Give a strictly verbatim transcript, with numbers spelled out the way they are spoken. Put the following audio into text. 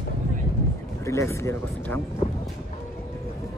Relax लिएर बस्ने ठाउँ।